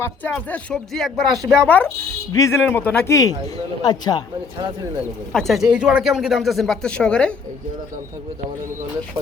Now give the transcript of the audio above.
বাচ্চা আছে, সবজি একবার আসবে আবার গ্রিজেলের মতো নাকি? আচ্ছা। মানে ছাড়াছাড়ি লাইনে। আচ্ছা, এই জোড়া কেমন কি দাম চাচ্ছেন বাচ্চার সহকারে? এই জোড়ার দাম থাকবে দামাদামি করলে।